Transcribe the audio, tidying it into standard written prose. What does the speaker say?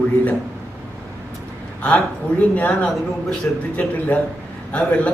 കുഴിയിലാണ്. ആ കുഴി ഞാൻ അതിനു മുമ്പ് ശ്രദ്ധിച്ചിട്ടില്ല. ആ വെള്ളം.